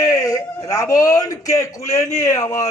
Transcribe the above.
রাবণকে কুলে নিয়ে আমার।